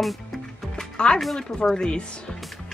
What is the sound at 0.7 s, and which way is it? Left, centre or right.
Music, centre.